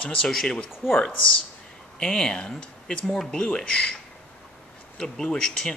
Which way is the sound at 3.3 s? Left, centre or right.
Centre.